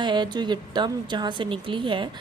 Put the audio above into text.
है जो ये टर्म जहाँ से निकली है।